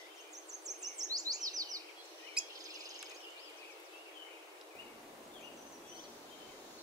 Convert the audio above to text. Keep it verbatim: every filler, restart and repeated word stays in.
(no speech)